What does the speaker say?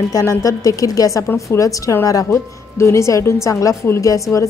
आणि त्यानंतर देखील गॅस आपण फुलच ठेवणार आहोत. दोन्ही साईडून चांगला फुल गॅसवर.